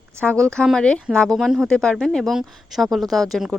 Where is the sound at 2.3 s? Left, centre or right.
Centre.